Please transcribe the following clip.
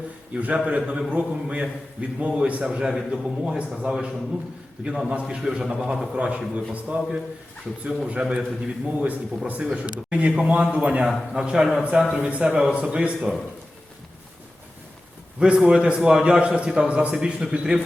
І вже перед Новим роком ми відмовилися вже від допомоги, сказали, що ну, тоді на нас пішли вже набагато кращі були поставки, щоб цьому вже би тоді відмовились і попросили, щоб до імені командування навчального центру від себе особисто висловити слова вдячності та за всебічну підтримку.